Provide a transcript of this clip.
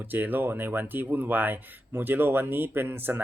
เจโลในวันที่วุ่นวาย มูเจโลวันนี้เป็นสนาม